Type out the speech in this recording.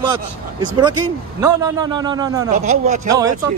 Much? It's broken? No. طب how much? How much? No, it's.